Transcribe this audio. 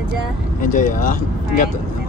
Aja. Enjoy ya. Enggak.